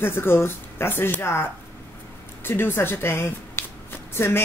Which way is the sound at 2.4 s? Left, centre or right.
Left.